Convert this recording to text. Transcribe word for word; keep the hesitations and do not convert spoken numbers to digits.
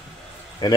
And